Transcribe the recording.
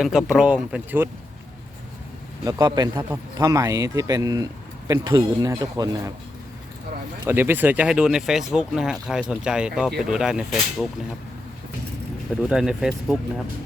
เป็นกระโปรงเป็นชุด แล้วก็เป็นผ้าไหมที่เป็นผืนนะฮะทุกคนนะครับ ก็เดี๋ยวพี่เสือจะให้ดูใน Facebook นะฮะใครสนใจก็ไปดูได้ใน Facebook นะครับ ไปดูได้ใน Facebook นะครับ